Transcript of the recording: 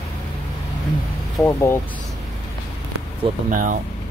Four bolts, flip them out.